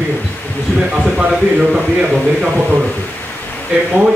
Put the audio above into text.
Films. Inclusive hace par de días yo cambié a Dominican Photography. Emoji.